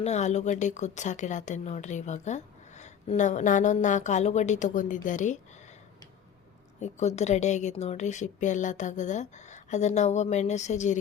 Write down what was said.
ಆಲೂಗಡ್ಡೆ ಕುದ್ಸಾಕಿಡತ್ತೇನೆ ನೋಡ್ರಿ. ಇವಾಗ ನಾನೊಂದು 4 ಆಲೂಗಡ್ಡೆ ತೊಗೊಂಡಿದ್ದೆ ರೀ. ಈಗ ಕುದ್ದು ರೆಡಿ ಆಗೈತೆ ನೋಡ್ರಿ. ಸಿಪ್ಪೆ ಎಲ್ಲ ತೆಗೆದು ಅದನ್ನು ನಾವು ಮೆಣಸು ಜೀರಿಗೆ.